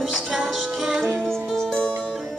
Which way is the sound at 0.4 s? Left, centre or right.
Centre.